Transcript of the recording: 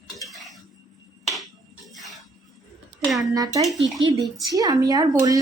রান্নাটায় কী কী দিচ্ছি আমি আর বললাম।